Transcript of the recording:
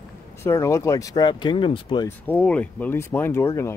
Starting to look like Scrap Kingdom's place. Holy, but at least mine's organized.